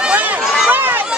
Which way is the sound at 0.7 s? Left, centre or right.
Right.